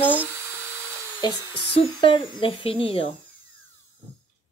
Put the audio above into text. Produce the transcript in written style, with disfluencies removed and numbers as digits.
Es súper definido.